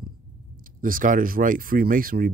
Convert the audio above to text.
The Scottish Rite Freemasonry.